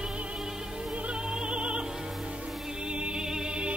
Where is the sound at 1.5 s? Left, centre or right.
Right.